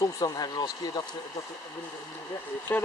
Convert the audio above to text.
Soms dan hebben we wel eens een keer dat we een weg ligt.